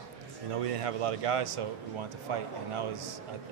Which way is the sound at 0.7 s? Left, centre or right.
Right.